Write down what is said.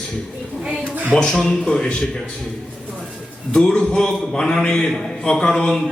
বসন্ত এসে গেছে, দূর হোক বানানের অকারণ।